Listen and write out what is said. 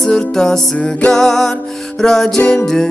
Serta segar, rajin.